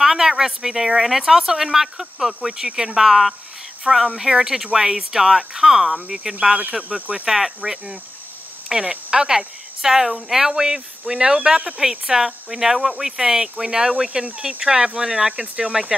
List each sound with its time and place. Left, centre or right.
0.0 s a woman's voice: centre
6.9 s speech: right
7.2 s a woman's voice: centre